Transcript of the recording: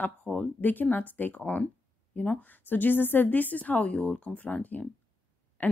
uphold, they cannot take on. So Jesus said, this is how you will confront him. And